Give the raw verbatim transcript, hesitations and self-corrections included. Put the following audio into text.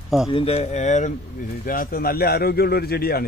ഇതിന്റെ ഏറെ ഇതിനകത്ത് നല്ല ആരോഗ്യമുള്ള ഒരു ചെടിയാണ്.